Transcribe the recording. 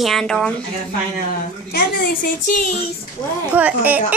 Candle. I gotta find a. Emily say cheese. Put it.